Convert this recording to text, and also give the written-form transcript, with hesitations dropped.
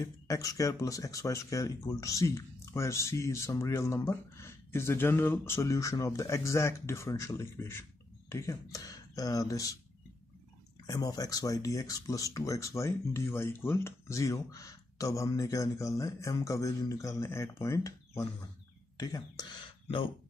If x square plus xy square equal to c, where c is some real number, is the general solution of the exact differential equation. ठीक है, this m of xy dx plus 2xy dy equal to 0। तब हमने क्या निकालना है, m का value निकालना है 8.11। ठीक है, now.